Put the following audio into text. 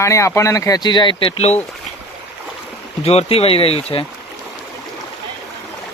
પાણી આપણને ખેંચી જાય તેટલું જોરથી વહી રહ્યું છે.